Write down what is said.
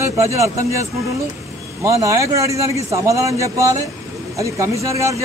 ప్రజలు అర్థం చేసుకుంటున్నారు. మా నాయకుడు అడిగిదానికి సమాధానం చెప్పాలి. అది కమిషనర్ గారు.